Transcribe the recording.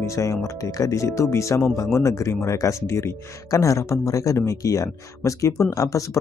Indonesia yang merdeka di situ bisa membangun negeri mereka sendiri. Kan harapan mereka demikian. Meskipun apa